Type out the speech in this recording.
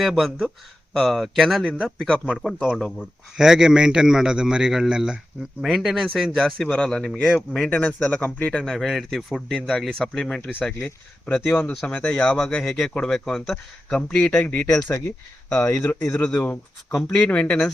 ಬಂದು ಕೆನಲಿಂದ ಪಿಕಪ್ ಮಾಡ್ಕೊಂಡು ತೊಗೊಂಡೋಗ್ಬೋದು. ಹೇಗೆ ಮೇಂಟೈನ್ ಮಾಡೋದು ಮರಿಗಳನ್ನೆಲ್ಲ? ಮೇಂಟೆನೆನ್ಸ್ ಏನು ಜಾಸ್ತಿ ಬರಲ್ಲ ನಿಮಗೆ. ಮೇಂಟೆನೆನ್ಸ್ ಎಲ್ಲ ಕಂಪ್ಲೀಟಾಗಿ ನಾವು ಹೇಳಿರ್ತೀವಿ. ಫುಡ್ಡಿಂದಾಗಲಿ, ಸಪ್ಲಿಮೆಂಟ್ರೀಸ್ ಆಗಲಿ, ಪ್ರತಿಯೊಂದು ಸಮೇತ ಯಾವಾಗ ಹೇಗೆ ಕೊಡಬೇಕು ಅಂತ ಕಂಪ್ಲೀಟಾಗಿ ಡೀಟೇಲ್ಸ್ ಆಗಿ ಇದ್ರದ್ದು ಕಂಪ್ಲೀಟ್ ಮೇಂಟೆನೆನ್ಸ್.